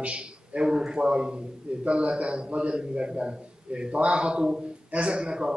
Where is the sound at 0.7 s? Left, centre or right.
Centre.